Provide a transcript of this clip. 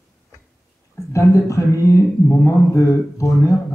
Dans les premiers moments de bonheur.